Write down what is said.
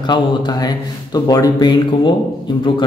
रखा हुआ होता है तो बॉडी पेन को वो इम्प्रूव।